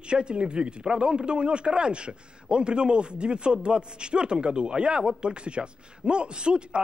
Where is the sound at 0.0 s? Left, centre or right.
Right.